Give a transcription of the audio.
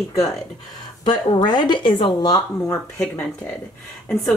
Good, but red is a lot more pigmented. And so